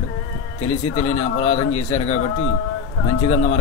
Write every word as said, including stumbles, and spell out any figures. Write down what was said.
తెలిసి తెలియని అపరాధం చేశారు కాబట్టి మంచి గంధ.